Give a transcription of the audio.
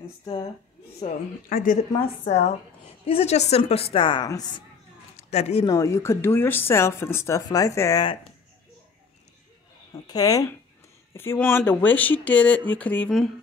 And stuff. So I did it myself. These are just simple styles that, you know, you could do yourself and stuff like that. Okay? If you want the way she did it, you could even